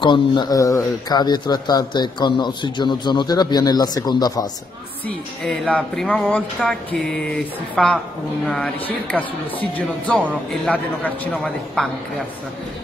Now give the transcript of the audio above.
Con cavie trattate con ossigeno-ozonoterapia nella seconda fase. Sì, è la prima volta che si fa una ricerca sull'ossigeno-ozono e l'adenocarcinoma del pancreas.